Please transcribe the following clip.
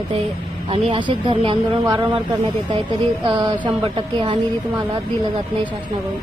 आहे आणि असेच धरणे आंदोलन वारंवार करण्यात येत आहे, तरी 100% हा निधी तुम्हाला दिला जात नाही शासनाकडून.